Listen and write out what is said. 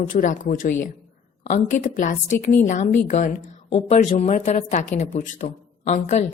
ઊંચું રાખવું જોઈએ. અંકિત પ્લાસ્ટિકની લાંબી ગન ઉપર ઝુમ્મર તરફ તાકીને પૂછતો, અંકલ.